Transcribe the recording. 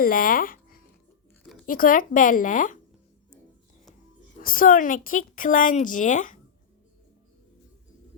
İlk olarak Belle. Sonraki Clancy.